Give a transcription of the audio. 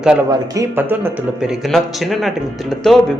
వర్గాల వారికి పదోన్నతులు పెరిగిన చిన్ననాటి మిత్రులతో.